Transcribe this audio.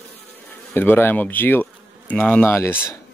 Відбираємо бджіл на аналіз.